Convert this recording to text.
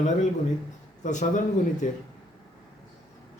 General গণিত, তার সাধারণ গণিতের।